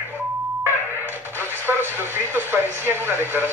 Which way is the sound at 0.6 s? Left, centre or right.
Right.